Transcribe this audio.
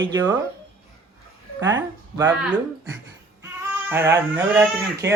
ગયો હા બાબલુ. આજ નવરાત્રી ખેલ.